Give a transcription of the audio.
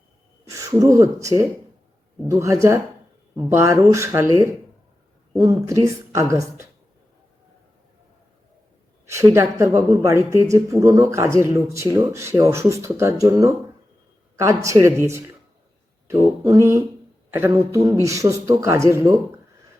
শুরু হচ্ছে 2012 সালের 29 আগস্ট। সেই ডাক্তারবাবুর বাড়িতে যে পুরনো কাজের লোক ছিল, সে অসুস্থতার জন্য কাজ ছেড়ে দিয়েছিল। তো উনি একটা নতুন বিশ্বস্ত কাজের লোক।